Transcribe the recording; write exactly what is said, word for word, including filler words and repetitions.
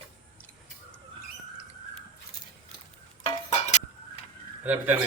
அது அப்படி தானே.